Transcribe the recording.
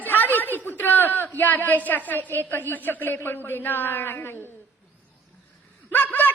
भावी सुपुत्र या देशाचे एकही शकले पडू देणार नाही. मग तो.